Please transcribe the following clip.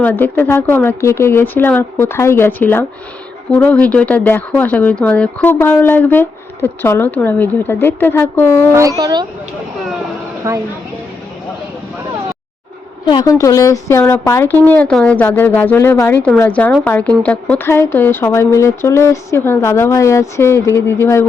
তোমরা দেখতে থাকো আমরা কে কে গেছিলাম আর কোথায় গেছিলাম। পুরো ভিডিওটা দেখো, আশা করি তোমাদের খুব ভালো লাগবে। তো চলো তোমরা ভিডিওটা দেখতে থাকো। হাই করো, হাই। এখন চলে এসেছি আমরা পার্কিংয়ে। তোমাদের যাদের গাজোলে বাড়ি তোমরা জানো পার্কিংটা কোথায়। তো সবাই মিলে চলে এসেছি। ওখানে দাদাভাই আছে, এদিকে দিদিভাই।